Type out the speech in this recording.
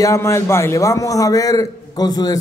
Llama el baile. Vamos a ver con su